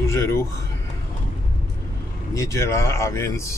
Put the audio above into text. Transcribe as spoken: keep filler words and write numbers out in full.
Duży ruch. Niedziela, a więc